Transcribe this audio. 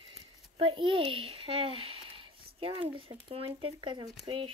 But yeah, still I'm disappointed because I'm pretty